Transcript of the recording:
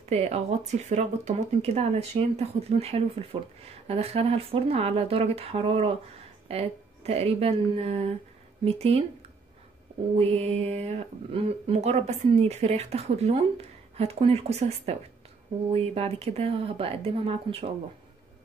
أغطي الفراخ بالطماطم كده علشان تاخد لون حلو في الفرن. ادخلها الفرن على درجة حرارة تقريبا 200، ومجرد بس ان الفراخ تاخد لون هتكون الكوسة استوت، وبعد كده هبقى أقدمها معاكم ان شاء الله.